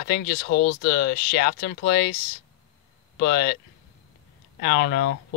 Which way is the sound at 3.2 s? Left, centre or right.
Left.